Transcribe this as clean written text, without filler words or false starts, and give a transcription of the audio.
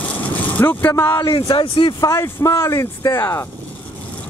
Look the marlins, I see 5 marlins there.